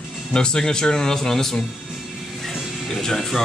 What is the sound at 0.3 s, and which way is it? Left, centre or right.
Speech, centre.